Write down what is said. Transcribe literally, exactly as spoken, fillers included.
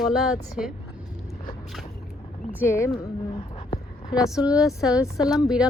বলা আছে যে রাসূলুল্লাহ সাল্লাল্লাহু আলাইহি সাল্লাম বিড়াল।